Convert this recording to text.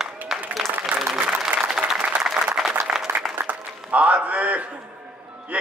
आज ये।